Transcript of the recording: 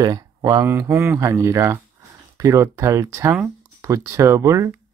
왕홍하니라. 비롯할 창 부처불.